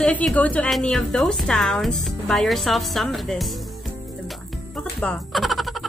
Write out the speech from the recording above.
So if you go to any of those towns, buy yourself some of this. Diba? Bakit ba?